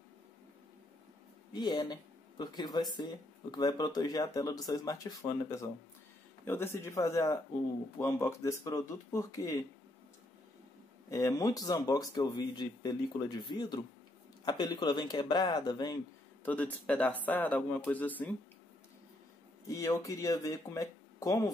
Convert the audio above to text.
E é, né? Porque vai ser o que vai proteger a tela do seu smartphone, né, pessoal? Eu decidi fazer o unboxing desse produto porque muitos unboxings que eu vi de película de vidro, a película vem quebrada, vem toda despedaçada, alguma coisa assim. E eu queria ver como